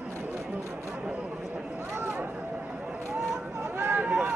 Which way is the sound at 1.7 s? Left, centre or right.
Right.